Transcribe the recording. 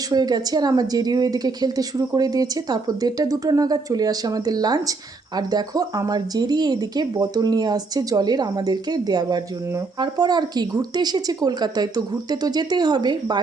হয়ে গেছে। আর আমার জেরিও এদিকে খেলতে শুরু করে দিয়েছে। তারপর 1:30 2টো নাগাদ চলে আসে আমাদের লাঞ্চ। আর দেখো আমার জেরি এদিকে বোতল নিয়ে আসছে জলের আমাদেরকে দেওয়ার জন্য। তারপর আর কি, ঘুরতে এসেছি কলকাতায়, তো ঘুরতে তো যেতেই হবে।